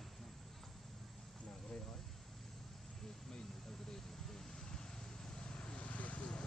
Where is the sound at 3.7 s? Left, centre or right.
Centre; by 5.8 s left.